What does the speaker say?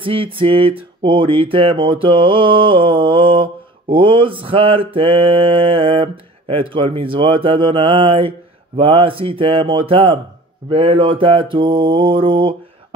ציצית וראיתם אותו וזכרתם את כל מצוות אדוני ועשיתם אותם ולא תתורו.